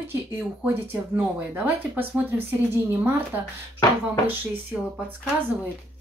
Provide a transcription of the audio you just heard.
И уходите в новое. Давайте посмотрим в середине марта, что вам высшие силы подсказывают.